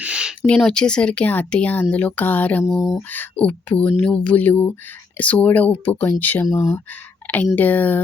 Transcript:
నేను వచ్చేసరికి అత్తయ్య అందులో కారము, ఉప్పు, నువ్వులు, సోడా ఉప్పు కొంచెము అండ్.